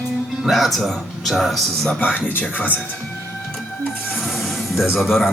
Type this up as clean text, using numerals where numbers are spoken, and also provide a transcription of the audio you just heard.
Na co? Czas zapachnieć jak facet. Dezodorant.